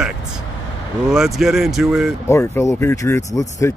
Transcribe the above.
Let's get into it. All right, fellow patriots, let's take